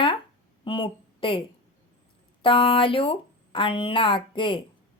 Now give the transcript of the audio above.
മുട്ട്. താലു അണ്ണാക്ക്.